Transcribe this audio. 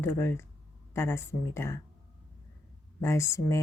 인도를 따랐습니다. 말씀의.